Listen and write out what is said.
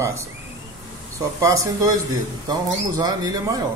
Passa. Só passa em dois dedos. Então vamos usar a anilha maior.